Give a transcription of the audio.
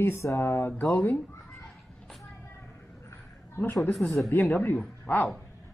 This Gullwing. I'm not sure, this is a BMW. Wow.